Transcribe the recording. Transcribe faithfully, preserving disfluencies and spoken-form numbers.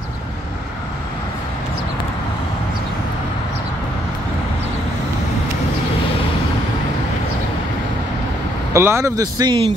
A lot of the scenes